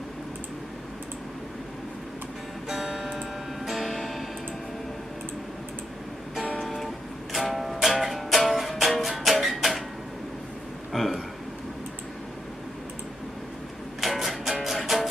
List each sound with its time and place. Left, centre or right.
2.6 s music: centre
3.7 s music: centre
6.6 s music: centre
10.9 s a sound: centre
14.0 s music: centre